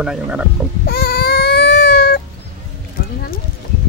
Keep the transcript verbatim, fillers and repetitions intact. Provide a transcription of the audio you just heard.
Na yung anak ko.